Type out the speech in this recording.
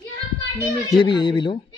ये भी लो।